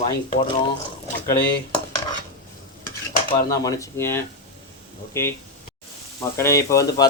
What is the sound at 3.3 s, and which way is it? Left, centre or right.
Speech, centre.